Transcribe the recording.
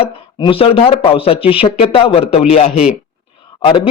मुसळधार पावसाची शक्यता वर्तवली आहे. अरबी.